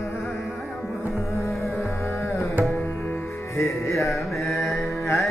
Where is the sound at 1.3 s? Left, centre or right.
Left.